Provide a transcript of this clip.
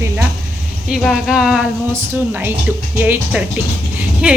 ಇಲ್ಲ. ಇವಾಗ almost night 8:30.